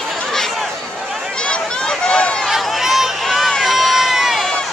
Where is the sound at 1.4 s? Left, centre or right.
Centre.